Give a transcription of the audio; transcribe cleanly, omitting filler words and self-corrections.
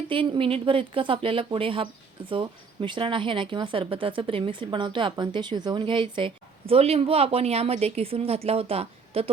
3 मिनिटभर इतकंच आपल्याला पुढे हा जो मिश्रण आहे ना किंवा सरबताचं प्रीमिक्स बनवतोय आपण, ते शिजवून घ्यायचं आहे. जो लिंबू आपण यामध्ये किसून घातला होता तर तो.